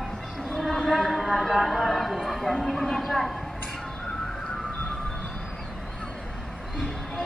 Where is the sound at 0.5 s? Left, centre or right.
Centre.